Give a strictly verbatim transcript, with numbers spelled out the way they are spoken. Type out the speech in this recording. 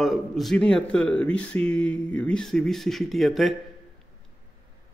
Ziniet, visi, visi, visi šitie te.